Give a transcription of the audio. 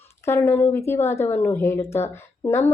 ಕರ್ಣನು ವಿಧಿವಾದವನ್ನು ಹೇಳುತ್ತಾ, ನಮ್ಮ.